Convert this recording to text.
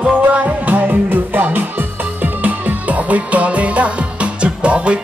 เอาไว้ให้รู้กัน บอกไว้ก่อนเลยนะจะบอกไว้